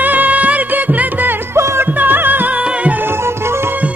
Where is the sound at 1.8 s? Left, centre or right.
Right.